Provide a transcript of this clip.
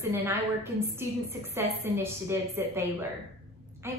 And I work in Student Success Initiatives at Baylor. I'm